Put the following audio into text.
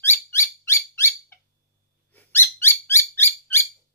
(no speech)